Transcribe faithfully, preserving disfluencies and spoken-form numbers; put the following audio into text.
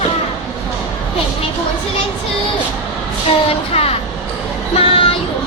เหมไพบูลย์ชื่อเล่นชื่อเอิญค่ะ มาอยู่